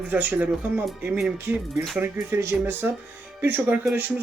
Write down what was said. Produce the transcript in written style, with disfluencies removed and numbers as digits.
Güzel şeyler yok ama eminim ki bir sonraki göstereceğim hesap birçok arkadaşımız